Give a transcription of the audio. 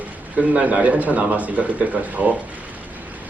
끝날 날이 한참 남았으니까 그때까지 더.